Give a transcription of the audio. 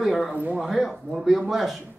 Want to help, want to be a blessing.